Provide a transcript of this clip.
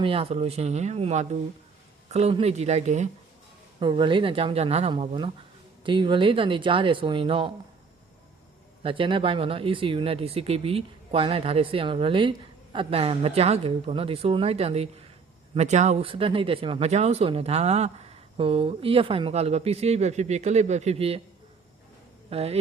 မရဆိုလို့ရှိရင်ဥပမာသူခလုတ်နှိပ်ကြည့်လိုက်တယ်ဟို relay သံကြားမကြားနားထောင်မှာပေါ့နော်ဒီ relay သံတွေကြားတယ်ဆိုရင်တော့ဒါကျန်တဲ့ပိုင်းပေါ့နော် ECU နဲ့ဒီ CKP coil လိုက်ထားတဲ့စစ်ရမယ် relay အသံမကြားကြဘူးပေါ့နော်ဒီ solenoid သံလေးမကြားဘူးစတက်နှိပ်တဲ့အချိန်မှာမကြားဘူးဆိုရင်တော့ဒါကဟို EFI မကလို့ပဲ PCH ပဲဖြစ်ဖြစ် clip ပဲဖြစ်ဖြစ်အဲ။